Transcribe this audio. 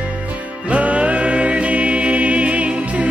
Learning to